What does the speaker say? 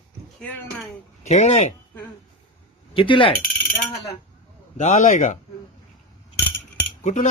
खेळ नाही. खेळ नाही. कितीला आहे? 10ला. 10ला आहे का? कुठून?